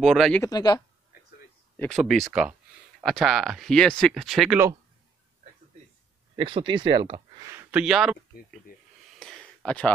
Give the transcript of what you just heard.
बोल रहा है ये कितने का? 120 का। अच्छा, ये 6 किलो 130 रियाल का। तो यार अच्छा।